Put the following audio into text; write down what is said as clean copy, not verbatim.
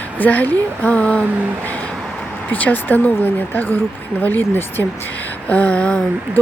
Взагалі, під час встановлення, так, групи інвалідності.